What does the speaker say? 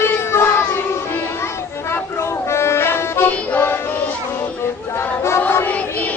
На прогулянки доріжки, за.